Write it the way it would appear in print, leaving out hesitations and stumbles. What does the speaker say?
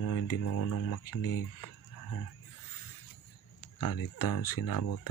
Hindi marunong makinig. Oh. Alitaw sinabot.